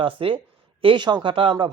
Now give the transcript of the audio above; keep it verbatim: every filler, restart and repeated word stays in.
আছে, এই সংখ্যাটা আমরা।